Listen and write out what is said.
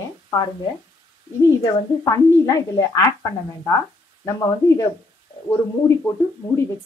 பாருங்க, இனி இதை வந்து தண்ணிலாம் இதில் ஆட் பண்ண வேண்டாம். நம்ம வந்து இதை ஒரு மூடி போட்டு மூடி வச்சு.